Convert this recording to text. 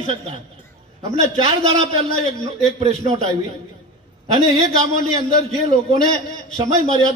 શકતા. હમણાં 4 દાડા પહેલા એક પ્રેસ not આવી અને એ ગામોની અંદર જે લોકોને સમય મર્યાદા.